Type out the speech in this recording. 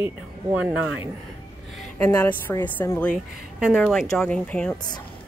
819. And that is free assembly. And they're like jogging pants.